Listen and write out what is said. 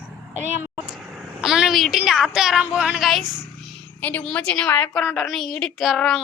അല്ലെങ്കിൽ നമ്മൾ വീട്ടിന്റെ അകത്ത് കയറാൻ പോവാണ് ഗൈസ്. എന്റെ ഉമ്മച്ചനെ വഴക്കുറോണ്ട് പറഞ്ഞാൽ ഈട് കയറാൻ.